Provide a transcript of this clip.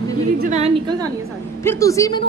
कि जवैन निकल जानी है सारी। फिर तुसी मैनू।